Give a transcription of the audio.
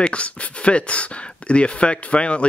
fits, the effect violently